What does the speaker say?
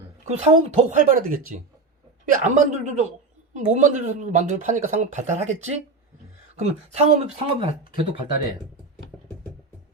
그럼 상업이 더 활발해지겠지. 왜 안 만들어도 못 만들어도 만들어 파니까 상업 발달하겠지? 그러면 상업이 계속 발달해.